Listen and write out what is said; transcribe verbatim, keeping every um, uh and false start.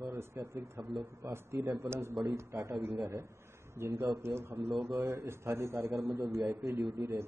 और इसके अतिरिक्त हम लोग के पास तीन एम्बुलेंस बड़ी टाटा विंगर है, जिनका उपयोग हम लोग स्थानीय कार्यक्रम में जो वीआईपी ड्यूटी रहती।